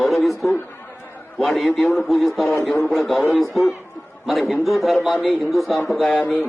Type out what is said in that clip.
గౌరవిస్తూ, వాడు ఏ దేవుని పూజిస్తారో వాడి దేవుని కూడా గౌరవిస్తూ, మన హిందూ ధర్మాన్ని, హిందూ సాంప్రదాయాన్ని,